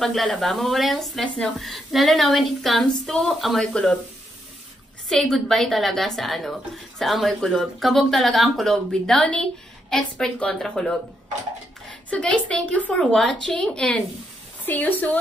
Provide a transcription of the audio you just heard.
Paglalaba. Mawala yung stress nyo. Lalo na when it comes to amoy kulob. Say goodbye talaga sa amoy kulob. Kabog talaga ang kulob with Downy Expert Kontra Kulob. So guys, thank you for watching and see you soon.